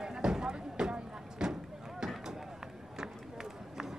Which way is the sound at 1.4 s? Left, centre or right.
Right.